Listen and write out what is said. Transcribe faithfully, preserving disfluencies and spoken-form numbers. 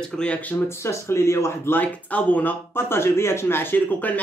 ال reaction ما تنساش تخلي لي واحد like، t'abonner، partager ال reaction مع عشيرك. وكان.